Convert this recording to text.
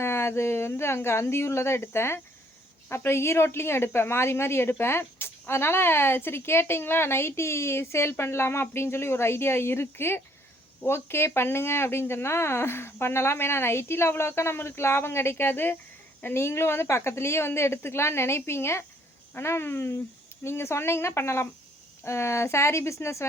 அது வந்து அங்கே அந்தியூரில் தான் எடுத்தேன். அப்புறம் ஈரோட்லேயும் எடுப்பேன், மாறி மாறி எடுப்பேன். அதனால் சரி கேட்டிங்களா நைட்டி சேல் பண்ணலாமா அப்படின்னு சொல்லி ஒரு ஐடியா இருக்குது. ஓகே பண்ணுங்க அப்படின்னு சொன்னால் பண்ணலாம். ஏன்னா நைட்டியில் அவ்வளோக்கா நம்மளுக்கு லாபம் கிடைக்காது. நீங்களும் வந்து பக்கத்துலேயே வந்து எடுத்துக்கலாம்னு நினைப்பீங்க. ஆனால் நீங்கள் சொன்னீங்கன்னா பண்ணலாம். சாரீ பிஸ்னஸ்.